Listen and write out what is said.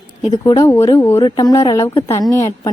இது கூட ஒரு டம்ளர் அளவுக்கு தண்ணி ஆட்.